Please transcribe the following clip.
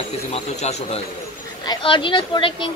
রাখতেছি মাত্র 400 টাকা করে। আর অরিজিনাল প্রোডাক্ট।